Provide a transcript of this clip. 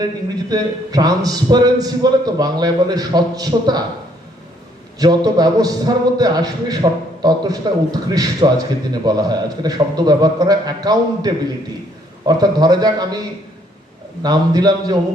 ইংরেজিতে ট্রান্সপারেন্সি বলে, তো বাংলায় বলে স্বচ্ছতা। যত ব্যবস্থার মধ্যে আসবে তত সেটা উৎকৃষ্ট আজকের দিনে বলা হয়। আজকে একটা শব্দ ব্যবহার করা অ্যাকাউন্টেবিলিটি, অর্থাৎ ধরা যাক আমি নাম দিলাম যে অমুক।